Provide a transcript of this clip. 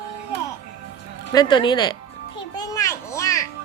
เล่นตัวนี้แหละ ผีไปไหนอ่ะ